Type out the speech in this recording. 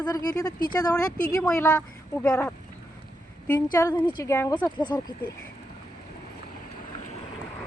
जर गेली तर तिच्याजवळ ह्या तिघी महिला उभ्या राहत. तीन चार जणीची गँगच असल्यासारखी ते.